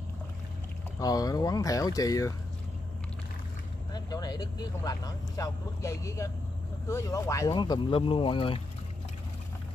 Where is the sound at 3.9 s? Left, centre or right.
Centre.